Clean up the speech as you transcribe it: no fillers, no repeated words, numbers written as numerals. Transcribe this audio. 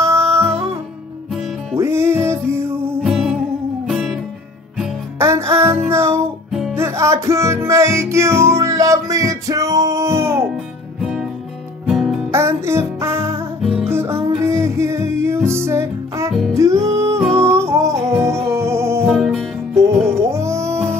With you. And I know that I could make you love me too. And if I could only hear you say I do. Oh.